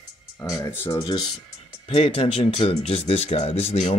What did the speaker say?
Alright, so just pay attention to just this guy. This is the only